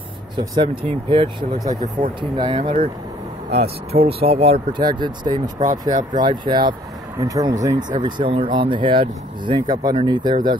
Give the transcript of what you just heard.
So 17 pitch, it looks like they're 14 diameter. Total saltwater protected, stainless prop shaft, drive shaft, internal zincs, every cylinder on the head, zinc up underneath there. That's